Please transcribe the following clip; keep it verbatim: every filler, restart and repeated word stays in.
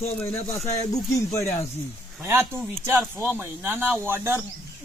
છ મહિના પાછા એ બુકિંગ પડ્યા છે. ભયા, તું વિચાર, સો મહિનાના ઓર્ડર.